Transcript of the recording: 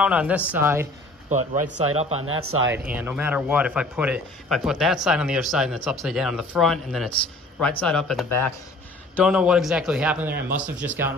On this side, but right side up on that side. And no matter what, if I put that side on the other side and it's upside down in the front, and then it's right side up in the back. Don't know what exactly happened there. I must have just gotten